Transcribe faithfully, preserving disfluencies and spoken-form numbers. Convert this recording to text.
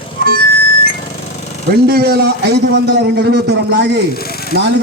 రెండు వేల ఐదు వందల రెండు అడుగుల దూరం లాగి నాలుగు.